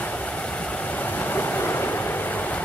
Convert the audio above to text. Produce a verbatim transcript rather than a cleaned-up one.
(no speech)